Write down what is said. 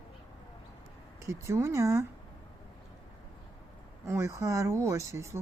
Кітюня. Ой, хороший.